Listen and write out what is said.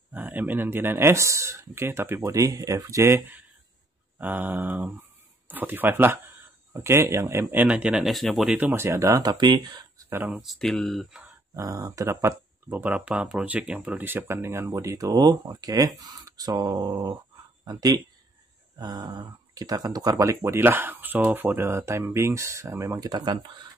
MN99S, okay, tapi body FJ 45 lah. Okay, yang MN99S nya body itu masih ada, tapi sekarang still terdapat beberapa project yang perlu disiapkan dengan body itu. Okay, so nanti kita akan tukar balik body lah. So for the time being, memang kita akan